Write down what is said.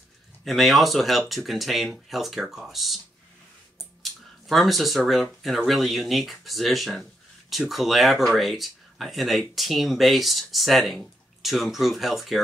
and may also help to contain healthcare costs. Pharmacists are in a really unique position to collaborate in a team-based setting to improve healthcare.